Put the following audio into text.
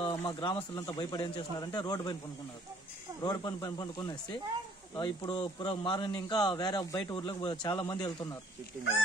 మా గ్రామస్తులంతా భయపడి ఏం చేస్తున్నారంటే రోడ్డు పైన పనుకున్నారు. రోడ్డు పైన పనుకునేసి ఇప్పుడు మార్నింగ్ ఇంకా వేరే బయట ఊర్లకు చాలా మంది వెళ్తున్నారు.